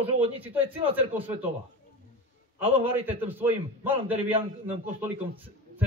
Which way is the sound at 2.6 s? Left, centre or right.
Centre.